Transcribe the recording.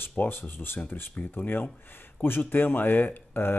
Respostas do Centro Espírita União, cujo tema é